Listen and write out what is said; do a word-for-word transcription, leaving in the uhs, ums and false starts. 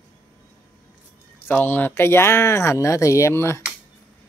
Còn cái giá thành thì em.